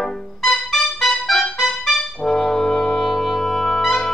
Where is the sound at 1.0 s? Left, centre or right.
Centre.